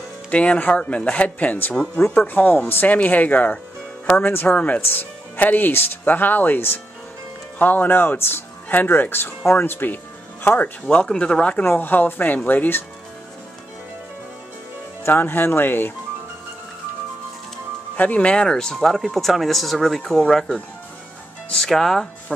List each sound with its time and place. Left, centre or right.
0.3 s speech: left
2.1 s speech: left
11.0 s speech: centre
11.6 s speech: left
15.0 s speech: left
17.9 s speech: left
18.3 s speech: centre
18.8 s speech: centre
21.6 s speech: centre